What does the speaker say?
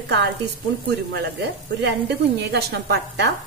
1/4 teaspoon കുരുമുളക്, ഒരു 2 കുഞ്ഞേ കഷ്ണം പട്ട,